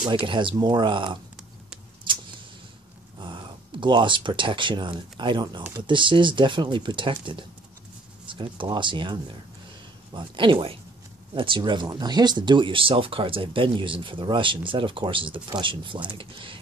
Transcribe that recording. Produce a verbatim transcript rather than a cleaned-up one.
Like it has more uh, uh, gloss protection on it. I don't know. But this is definitely protected. It's got glossy on there. But anyway, that's irrelevant. Now here's the do-it-yourself cards I've been using for the Russians. That, of course, is the Prussian flag.